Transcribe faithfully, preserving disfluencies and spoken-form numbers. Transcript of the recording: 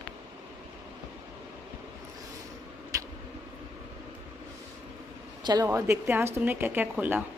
चलो और देखते हैं आज तुमने क्या क्या खोला।